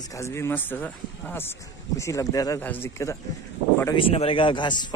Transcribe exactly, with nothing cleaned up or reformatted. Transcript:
घास भी मस्त था, आज खुशी लगता था घास दिख के था। फोटो खींचना पड़ेगा घास।